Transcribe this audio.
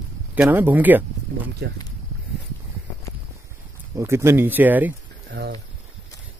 क्या नाम है? भूमकिया। भूमकिया। और कितना नीचे है यार। हाँ।